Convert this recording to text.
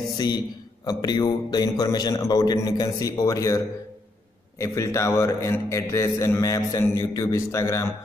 See, preview the information about it, and you can see over here Eiffel Tower and address and maps and YouTube, Instagram.